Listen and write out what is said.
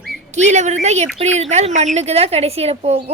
கீழே விழுந்தால் எப்படி இருந்தாலும் மண்ணுக்கு தான் கடைசியில் போகும்.